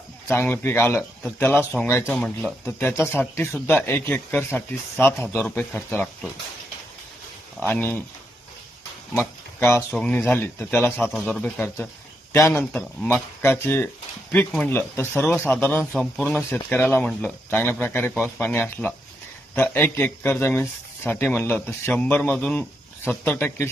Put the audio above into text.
चांगलं पीक आलं तर त्याला सोंगायचं म्हटलं तर त्याच्यासाठी सुद्धा एक एकरसाठी 7,000 रुपये खर्च लागतो. आणि मक्का सोंगणी झाली तर त्याला 7,000 रुपये खर्च. त्यानंतर मक्काचे पीक म्हटलं तर सर्वसाधारण संपूर्ण शेतकऱ्याला म्हटलं, चांगल्या प्रकारे पाऊस पाणी असला तर एक एकर जमीनसाठी म्हटलं तर 100मधून 70%.